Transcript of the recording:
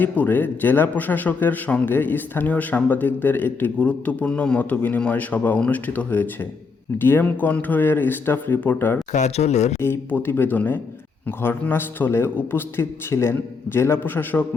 গাজীপুরে জেলা প্রশাসকের সঙ্গে স্থানীয় সাংবাদিকদের একটি গুরুত্বপূর্ণ মতবিনিময় সভা অনুষ্ঠিত হয়েছে। ডিএম কণ্ঠ এর স্টাফ রিপোর্টার কাজলের এই প্রতিবেদনে ঘটনাস্থলে উপস্থিত ছিলেন জেলা প্রশাসক।